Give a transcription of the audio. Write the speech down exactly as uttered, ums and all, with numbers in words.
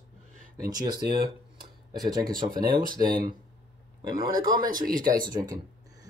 then cheers to you. If you're drinking something else, then let me know in the comments what you guys are drinking.